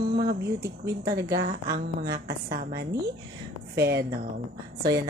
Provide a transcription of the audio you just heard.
Mga beauty queen talaga ang mga kasama ni Venom. So, yan.